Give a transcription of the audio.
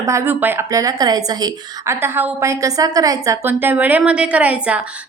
प्रभावी उपाय आपल्याला करायचा आहे. आता हा उपाय कसा करायचा, कोणत्या वेळेमध्ये करायचा?